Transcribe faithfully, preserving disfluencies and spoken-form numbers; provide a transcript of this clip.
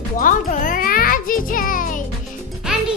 Water agitate. Andy.